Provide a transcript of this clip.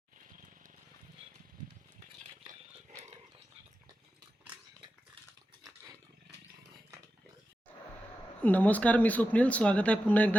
नमस्कार, मी स्वप्नील. स्वागत आहे पुन्हा एकदा.